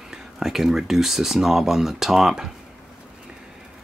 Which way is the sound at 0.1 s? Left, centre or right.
Centre.